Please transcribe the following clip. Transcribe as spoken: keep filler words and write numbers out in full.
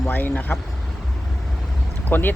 ไว้นะครับ คนที่